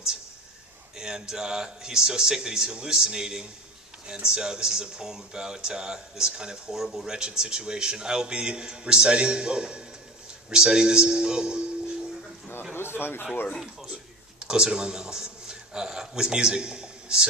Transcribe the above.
And he's so sick that he's hallucinating. And so this is a poem about this kind of horrible, wretched situation. I will be reciting this, whoa. No, it was fine before. Closer to my mouth, with music. So.